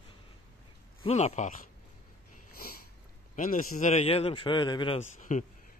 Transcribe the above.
Luna Park. Ben de sizlere geldim şöyle biraz.